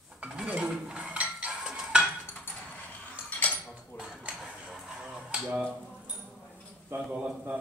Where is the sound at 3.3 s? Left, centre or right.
Left.